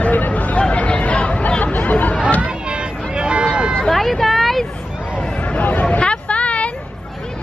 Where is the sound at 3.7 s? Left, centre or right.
Centre.